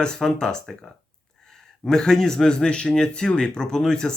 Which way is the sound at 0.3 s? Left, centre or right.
Centre.